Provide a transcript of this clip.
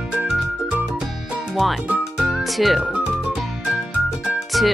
1, 2, 2.